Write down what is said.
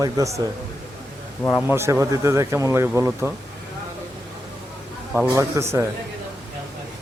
লাগতেছে? তোমার আম্মার সেবা দিতে যায় কেমন লাগে বলো তো? ভালো লাগতেছে?